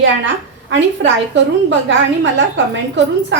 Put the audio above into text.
आणा आणि फ्राय करून बघा आणि मला कमेंट करून सांगा.